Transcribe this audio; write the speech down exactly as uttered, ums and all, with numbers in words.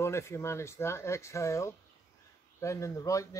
If you manage that, exhale, bending the right knee.